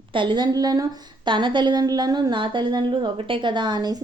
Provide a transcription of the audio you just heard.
తల్లిదండ్రులను, తన తల్లిదండ్రులను నా తల్లిదండ్రులు ఒకటే కదా అనేసి.